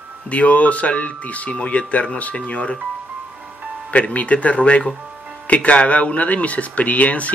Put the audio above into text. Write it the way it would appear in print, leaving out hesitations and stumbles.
Dios altísimo y eterno Señor, permítete, ruego, que cada una de mis experiencias